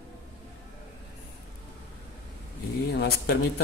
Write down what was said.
Y más permítanme.